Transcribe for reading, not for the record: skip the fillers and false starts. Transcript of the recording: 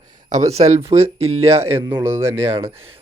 അപ്പോൾ സെൽഫ് ഇല്ല എന്നുള്ളത് തന്നെയാണ്.